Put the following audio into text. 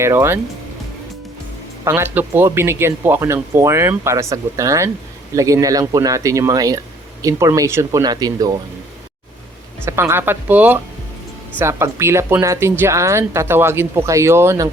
Meron. Pangatlo po, binigyan po ako ng form para sagutan. Ilagay na lang po natin yung mga information po natin doon. Sa pang-apat po, sa pagpila po natin dyan, tatawagin po kayo ng